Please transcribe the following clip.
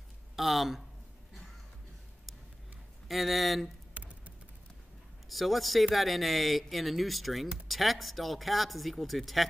And then, so let's save that in a new string. Text, all caps, is equal to text.